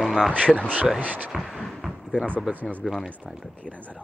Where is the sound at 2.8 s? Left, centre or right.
Centre.